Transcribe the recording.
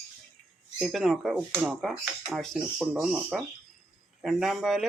ഇപ്പം നമുക്ക് ഉപ്പ് നോക്കാം, ആവശ്യത്തിന് ഉപ്പുണ്ടോ എന്ന് നോക്കാം. രണ്ടാം പാൽ.